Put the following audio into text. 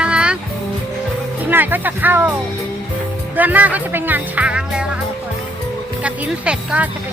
นะคะ อีกหน่อยก็จะเข้า เดือนหน้าก็จะเป็นงานช้างแล้วนะคะทุกคน กฐินเสร็จก็จะเป็น